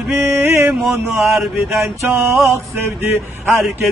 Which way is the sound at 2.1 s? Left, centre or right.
Right.